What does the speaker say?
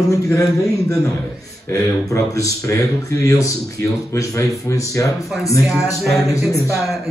Muito grande ainda, não é? É o próprio spread, o que ele depois vai influenciar naquilo que se paga.